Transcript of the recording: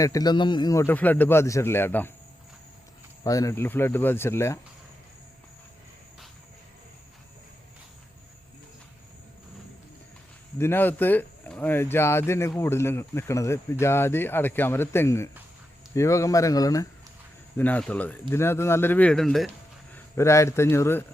18-ലൊന്നും ഇങ്ങോട്ട് ഫ്ലഡ് ബാധിച്ചിട്ടില്ല കേട്ടോ. 18-ൽ ഫ്ലഡ് ബാധിച്ചിട്ടില്ല. ഇതിനകത്ത് ജാതി തന്നെ കൂടുതൽ നിൽക്കണത്. ജാതി, അടയ്ക്കാമരം, തെങ്ങ്, ഈ വക മരങ്ങളാണ് ഇതിനകത്തുള്ളത്. ഇതിനകത്ത് നല്ലൊരു വീടുണ്ട്. ഒരു 1500.